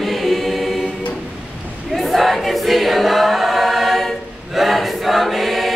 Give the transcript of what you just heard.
Yes, I can see a light that is coming.